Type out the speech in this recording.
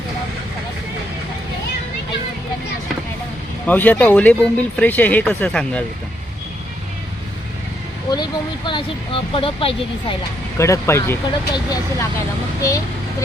चेहरा वगैरे सगळा सुधरेल. आई वडिलांनी मच्छी खायला घातली. मावशी, आता ओले बोंबील फ्रेश आहे हे कसं सांगाल आता? ओले बोंबील पण असे कडक पाहिजे दिसायला. कडक पाहिजे. हा, कडक पाहिजे असे लागायला, मग ते.